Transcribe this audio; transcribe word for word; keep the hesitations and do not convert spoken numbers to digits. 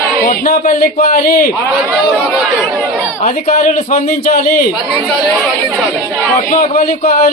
Kotnapalli quarry అధికారులు స్పందించాలి. Kotnapalli quarry.